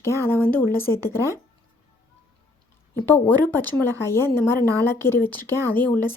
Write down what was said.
அதை வந்து உள்ளே சேர்த்துக்கிறேன். இப்போ ஒரு பச்சை மிளகாயை இந்த மாதிரி நாலாக கீறி வச்சுருக்கேன், அதையும் உள்ளே.